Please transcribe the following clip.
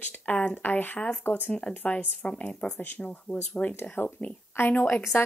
And I have gotten advice from a professional who was willing to help me. I know exactly.